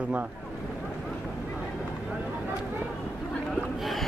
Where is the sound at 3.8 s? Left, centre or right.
Centre.